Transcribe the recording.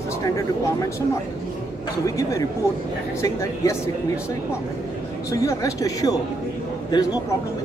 The standard requirements or not. So we give a report saying that yes, it meets the requirement. So you are rest assured there is no problem.